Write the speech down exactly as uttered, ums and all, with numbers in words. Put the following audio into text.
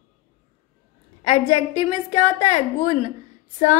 Adjective means क्या होता है? गुण। सम।